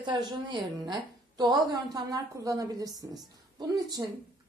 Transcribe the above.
Deterjanı yerine doğal yöntemler kullanabilirsiniz. Bunun için